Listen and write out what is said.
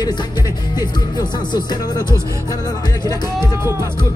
Sen gene diz bilmiyorsan sus, yaralara tuz, karalara ayak ile gece kumpas kur.